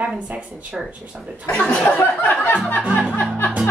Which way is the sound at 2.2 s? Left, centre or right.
Left.